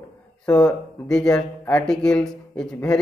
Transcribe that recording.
So these articles is very